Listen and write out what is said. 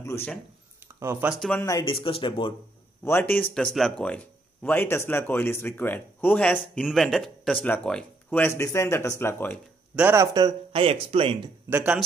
Conclusion. First one I discussed about what is Tesla coil, why Tesla coil is required, who has invented Tesla coil, who has designed the Tesla coil. Thereafter, I explained the